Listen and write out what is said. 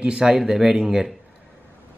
X-Air de Behringer.